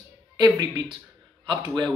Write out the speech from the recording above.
Every bit up to where.